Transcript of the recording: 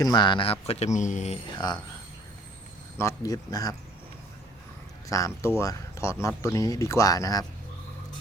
ขึ้นมานะครับ ก็จะมี น็อตยึดนะครับ3ตัวถอดน็อตตัวนี้ดีกว่านะครับ